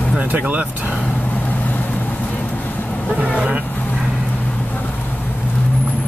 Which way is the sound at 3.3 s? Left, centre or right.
Right.